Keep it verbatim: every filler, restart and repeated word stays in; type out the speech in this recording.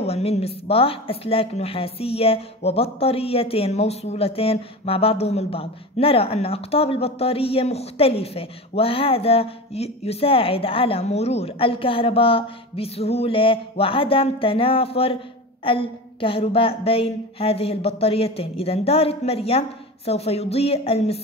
من مصباح، أسلاك نحاسية وبطاريتين موصولتين مع بعضهم البعض. نرى أن أقطاب البطارية مختلفة، وهذا يساعد على مرور الكهرباء بسهولة وعدم تنافر الكهرباء بين هذه البطاريتين. إذا دارة مريم سوف يضيء المصباح.